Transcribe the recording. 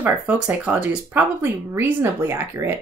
Our folk psychology is probably reasonably accurate.